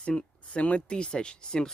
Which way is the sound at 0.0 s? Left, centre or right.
Left.